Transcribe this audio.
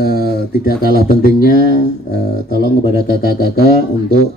Tidak kalah pentingnya, tolong kepada kakak-kakak untuk